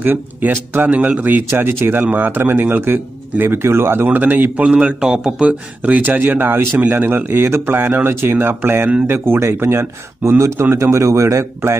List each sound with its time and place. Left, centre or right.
0.0 s speech: right
1.6 s speech: right
4.6 s speech: centre; by 11.4 s right